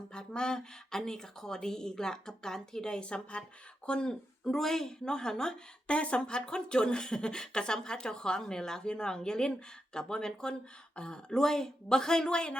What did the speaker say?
มผัสมา อันนี้ก็ข้อดีอีกละกับการที่ได้สัมผัสคนรวยเนาะค่ะเนาะแต่สัมผัสคนจน ก็สัมผัสเจ้าของนี่ล่ะพี่น้องยายลินก็บ่แม่นคน รวยบ่เคยรวยนะ